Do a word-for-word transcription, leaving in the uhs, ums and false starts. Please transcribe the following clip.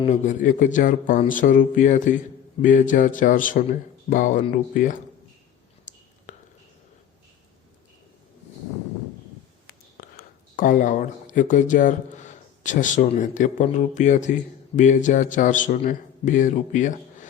નગર એક હજાર પાંચસો રૂપિયાથી બે હજાર ચારસો ને બાવન રૂપિયા. કાલાવડ એક હજાર છસો ને ત્રેપન રૂપિયાથી બે હજાર ચારસો ને બે રૂપિયા.